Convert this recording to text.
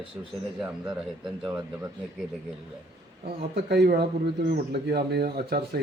शिवसेनेचे आमदार आहेत त्यांच्या माध्यमातून केलं गेलेलं आहे. आता काही वेळापूर्वी तुम्ही म्हटलं की आम्ही आचारसंहिता.